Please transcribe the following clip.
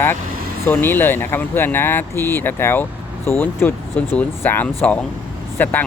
โซนนี้เลยนะครับเพื่อนๆนะที่แถวๆ0.0032 สตางค์